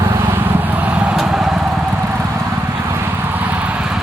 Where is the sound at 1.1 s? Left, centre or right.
Centre.